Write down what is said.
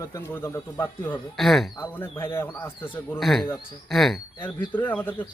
গরুর দামটা একটু বাড়তি হবে। আর অনেক ভাইরা এখন আসতেছে, গরু নিয়ে যাচ্ছে। এর ভিতরে আমাদেরকে।